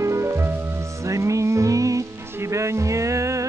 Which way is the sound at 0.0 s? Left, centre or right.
Right.